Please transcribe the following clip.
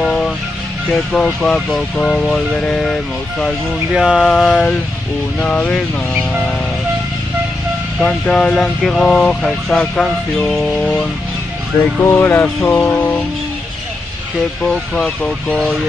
Que poco a poco volveremos al mundial una vez más. Canta blanquirroja esta canción de corazón, que poco a poco.